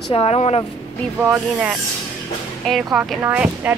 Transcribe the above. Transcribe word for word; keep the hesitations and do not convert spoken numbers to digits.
So I don't wanna be vlogging at eight o'clock at night. That'd